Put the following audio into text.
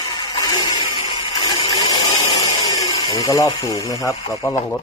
อันนี้ก็รอบสูงนะครับ เราก็ลองลด